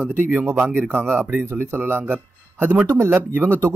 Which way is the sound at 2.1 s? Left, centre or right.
Right.